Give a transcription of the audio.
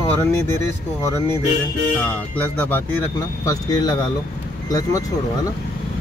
Horn नहीं दे रहे इसको, हॉर्न नहीं दे रहे। हाँ, क्लच दबा के ही रखना, फर्स्ट गियर लगा लो, क्लच मत छोड़ो, है ना।